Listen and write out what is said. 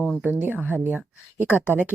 ఉంటుంది అహల్య. ఇక తలకి.